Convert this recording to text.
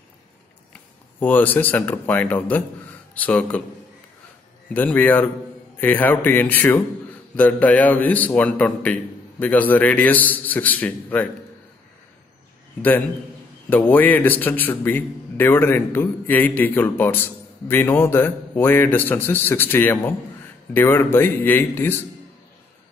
O as a center point of the circle. Then we have to ensure the dia is 120 because the radius 60, right? Then the OA distance should be divided into 8 equal parts. We know the OA distance is 60 mm divided by 8 is